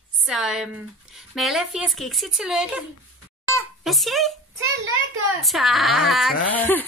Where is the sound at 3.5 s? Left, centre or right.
Centre.